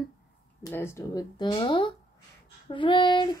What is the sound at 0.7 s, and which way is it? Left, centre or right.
Child singing, centre.